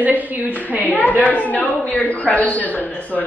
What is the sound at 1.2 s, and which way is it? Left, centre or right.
A woman's voice, left.